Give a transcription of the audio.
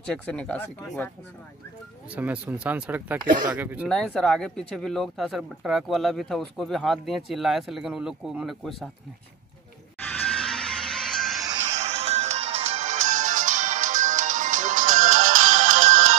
Check से निकासी हुआ था सर। उस समय सुनसान सड़क था कि और आगे पीछे? नहीं सर, आगे पीछे भी लोग था सर, ट्रक वाला भी था, उसको भी हाथ दिए, चिल्लाए सर, लेकिन वो लोग को मैंने कोई साथ नहीं दिया।